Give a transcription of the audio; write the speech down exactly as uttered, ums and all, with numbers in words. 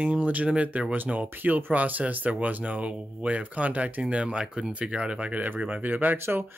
Legitimate. There was no appeal process. There was no way of contacting them. I couldn't figure out if I could ever get my video back. So